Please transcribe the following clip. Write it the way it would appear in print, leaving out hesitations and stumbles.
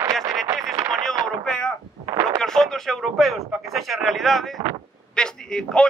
E as directrices dunha Unión Europea no que os fondos europeos, pa que sexa realidade, hoxe.